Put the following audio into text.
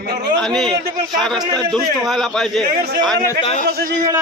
आणि हा रस्ता दुरुस्त व्हायला पाहिजे, अन्यथा.